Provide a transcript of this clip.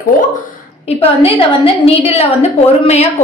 இப்போ வந்து இதை வந்து நீடில் வந்து பொறுமையாக.